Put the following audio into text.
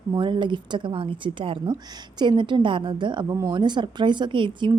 മോനുള്ള ഗിഫ്റ്റൊക്കെ വാങ്ങിച്ചിട്ടായിരുന്നു ചെന്നിട്ടുണ്ടായിരുന്നത്. അപ്പോൾ മോന് സർപ്രൈസൊക്കെ ഏച്ചിയും.